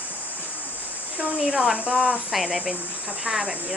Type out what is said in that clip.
ช่วงนี้ร้อนก็ใส่อะไรเป็นผ้าๆแบบนี้